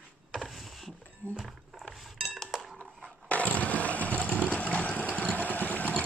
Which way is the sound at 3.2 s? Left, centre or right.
Left.